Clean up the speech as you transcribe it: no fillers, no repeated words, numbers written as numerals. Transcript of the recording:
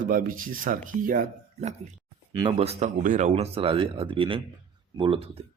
बाबीची सारखी याद लागली. न बसता उभे राहूनच राजे अदबीने बोलत होते.